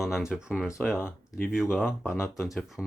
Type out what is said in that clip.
제품을 써야 리뷰가 많았던 제품.